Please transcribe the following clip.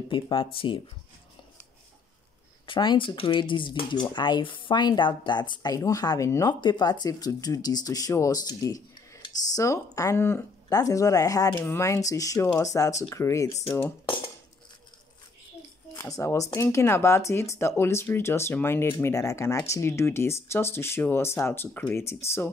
Paper tape. Trying to create this video, I find out that I don't have enough paper tape to do this to show us today. So, and that is what I had in mind to show us how to create. So as I was thinking about it, the Holy Spirit just reminded me that I can actually do this just to show us how to create it. So